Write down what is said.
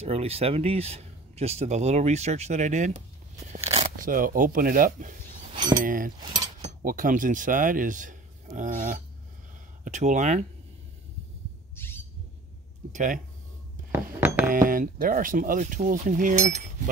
Early 70s, just to the little research that I did. So open it up, and what comes inside is a tool iron. Okay, and there are some other tools in here,